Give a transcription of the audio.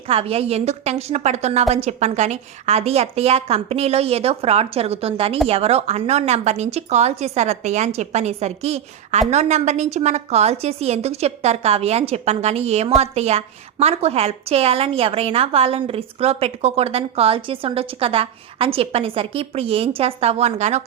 కావ్య ఎందుకు టెన్షన్ పడుతున్నావని చెప్పాను. కానీ అది అత్తయ్య కంపెనీలో ఏదో ఫ్రాడ్ జరుగుతుందని ఎవరో అన్నోన్ నెంబర్ నుంచి కాల్ చేశారు అత్తయ్య అని చెప్పనేసరికి, అన్నోన్ నెంబర్ నుంచి మనకు కాల్ చేసి ఎందుకు చెప్తారు కావ్య అని చెప్పాను. కానీ ఏమో అత్తయ్య, మనకు హెల్ప్ చేయాలని ఎవరైనా వాళ్ళని రిస్క్లో పెట్టుకోకూడదని కాల్ చేసి ఉండొచ్చు కదా అని చెప్పనేసరికి, ఇప్పుడు ఏం చేస్తావు అనగానే ఒక